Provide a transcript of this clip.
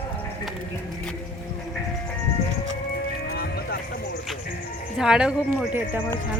झाडं खूप मोठी आहेत, त्यामुळे छान.